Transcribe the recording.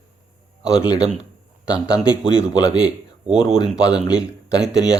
அவர்களிடம் தான் தந்தை கூறியது போலவே ஒவ்வொருவரின் பாதங்களில் தனித்தனியாக.